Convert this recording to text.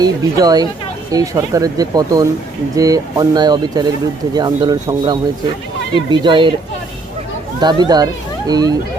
এই বিজয়, এই সরকারের যে পতন, যে অন্যায় অবিচারের বিরুদ্ধে যে আন্দোলন সংগ্রাম হয়েছে, এই বিজয়ের দাবিদার এই।